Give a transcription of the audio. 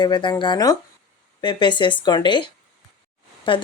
విధంగాను వేపేసేసుకోండి. పెద్ద.